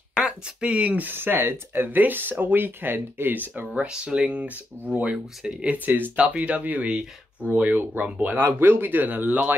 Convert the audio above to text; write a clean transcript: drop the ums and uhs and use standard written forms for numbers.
That being said, this weekend is wrestling's royalty. It is WWE Royal Rumble, and I will be doing a live